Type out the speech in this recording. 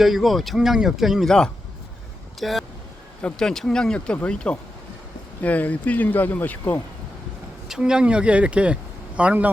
여기고 청량역전입니다. 역전 청량역전 보이죠? 예, 여기 빌딩도 아주 멋있고 청량역에 이렇게 아름다운.